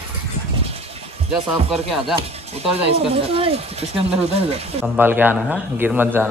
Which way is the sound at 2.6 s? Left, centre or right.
Centre.